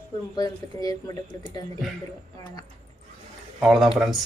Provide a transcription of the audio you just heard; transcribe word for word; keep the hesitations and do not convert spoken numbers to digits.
ஒரு முப்பது முப்பத்தஞ்சு பேருக்கு மட்டும் கொடுத்துட்டு வந்துட்டு வந்துடுவோம். அவ்வளோதான். அவ்வளோதான் ஃப்ரெண்ட்ஸ்.